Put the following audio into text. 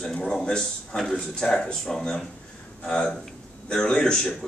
And we're going to miss hundreds of tackles from them. Their leadership.